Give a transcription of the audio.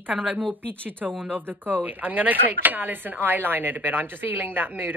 Kind of like more peachy tone of the coat. I'm going to take Chalice and eyeliner it a bit. I'm just feeling that mood.